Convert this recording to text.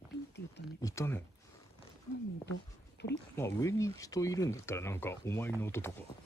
ピンって言ったね。いたね。何の音？鳥？まあ上に人いるんだったらなんかお前の音とか。